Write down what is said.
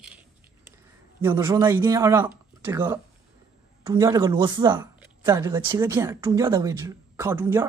拧的时候呢，一定要让这个中间这个螺丝啊，在这个切割片中间的位置，靠中间。